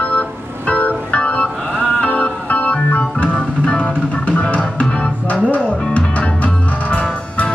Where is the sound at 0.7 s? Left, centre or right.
Left.